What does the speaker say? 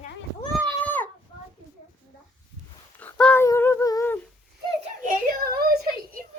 와! 아, 여러분. 죄송해요. 저.